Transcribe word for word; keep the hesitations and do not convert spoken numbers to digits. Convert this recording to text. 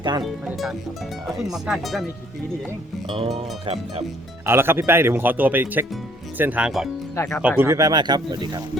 กั้น ไม่ได้กั้นครับเพิ่งมากั้นอยู่ได้ไม่กี่ปีนี่เอง อ๋อครับครับเอาละครับพี่แป๊ะเดี๋ยวผมขอตัวไปเช็คเส้นทางก่อน ได้ครับ ขอบคุณพี่แป๊ะมากครับสวัสดีครับ